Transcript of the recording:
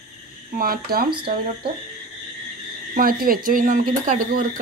മാറ്റാം. സ്റ്റവിലോട്ട് മാറ്റി വെച്ചു. ഇനി നമുക്കിത് കടുക് വറുക്കാം.